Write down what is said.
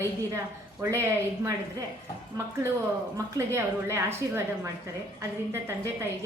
ಬೈದಿರ ಒಳ್ಳೆಯ ಇದು ಮಾಡಿದ್ರೆ ಮಕ್ಕಳಿಗೆ ಅವರು ಒಳ್ಳೆಯ ಆಶೀರ್ವಾದ ಮಾಡ್ತಾರೆ. ಅದರಿಂದ ತಂದೆ ತಾಯಿಗೆ.